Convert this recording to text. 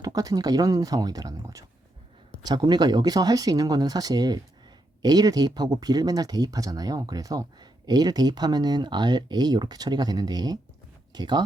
똑같으니까 이런 상황이다라는 거죠. 자, 그럼 우리가 여기서 할 수 있는 거는 사실 A를 대입하고 B를 맨날 대입하잖아요. 그래서 A를 대입하면은 RA 이렇게 처리가 되는데 걔가